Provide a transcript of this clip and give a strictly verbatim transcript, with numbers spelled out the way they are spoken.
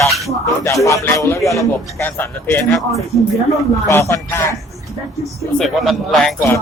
ดูจากความเร็วแล้วก็ระบบการสั่นสะเทือนครับ ก็ค่อนข้าง รู้สึกว่ามันแรงกว่า